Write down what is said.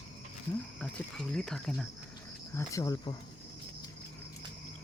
গাছে ফুলই থাকে না, আছে অল্প।